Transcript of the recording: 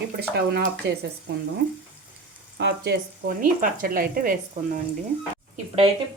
ఇప్పుడు స్టవ్ను ఆఫ్ చేసేసుకుందాం. ఆఫ్ చేసుకొని పచ్చళ్ళు అయితే వేసుకుందాం అండి. ఇప్పుడైతే.